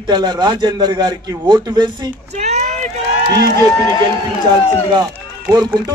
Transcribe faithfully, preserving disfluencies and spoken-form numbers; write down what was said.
ఈటల రాజేందర్ గారికి ఓటు వేసి బీజేపీని గెలిపించాల్సిందిగా కోరుకుంటూ.